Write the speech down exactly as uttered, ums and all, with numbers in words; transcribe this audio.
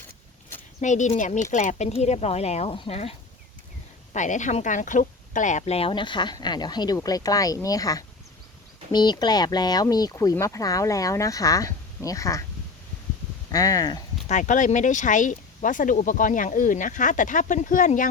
ในดินเนี่ยมีแกลบเป็นที่เรียบร้อยแล้วนะ ต่ายได้ทำการคลุกแกลบแล้วนะคะอ่าเดี๋ยวให้ดูใกล้ๆนี่ค่ะ มีแกลบแล้วมีขุยมะพร้าวแล้วนะคะนี่ค่ะ อ่าต่ายก็เลยไม่ได้ใช้วัสดุอุปกรณ์อย่างอื่นนะคะ แต่ถ้าเพื่อนๆยัง